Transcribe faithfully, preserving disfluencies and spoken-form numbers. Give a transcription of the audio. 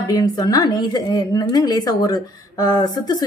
அப்படின்னு சொன்னால் நெய் லேசாக ஒரு சுற்று.